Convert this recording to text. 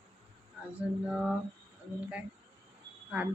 अजून काय? हां.